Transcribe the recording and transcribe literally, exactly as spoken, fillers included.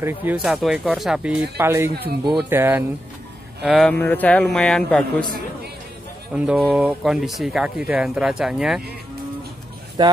Review satu ekor sapi paling jumbo dan e, menurut saya lumayan bagus untuk kondisi kaki dan teracaknya. Kita